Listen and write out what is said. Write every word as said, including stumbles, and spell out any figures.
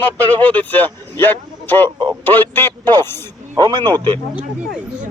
Воно переводиться як про- пройти повз, оминути.